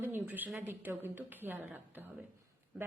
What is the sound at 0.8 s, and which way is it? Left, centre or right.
A woman's voice, right.